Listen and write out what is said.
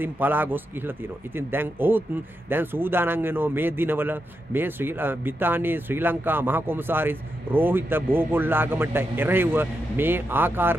පලා ගොස් ගිහිල්ලා තියෙනවා. ඉතින් දැන් ඔහුත් දැන් සූදානම් වෙනවා මේ දිනවල මේ බ්‍රිතාන්‍යයේ ශ්‍රී ලංකා මහ කොමසාරිස් රෝහිත බෝගොල්ලාගමට එරෙහිව මේ ආකාර.